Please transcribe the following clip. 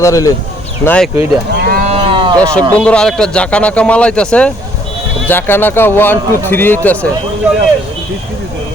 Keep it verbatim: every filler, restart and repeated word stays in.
হাজার হইলে নায়ক ওইটা। দর্শক বন্ধুরা, আরেকটা জাকা নাকা মালাইতেছে, জাকা নাকা one two three হইতেছে।